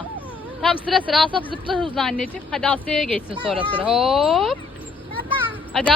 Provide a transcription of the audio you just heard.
Tam sıra sıra Asaf zıpla hızlı anneciğim. Hadi Asya'ya geçsin sonra sıra. Hop. Hadi.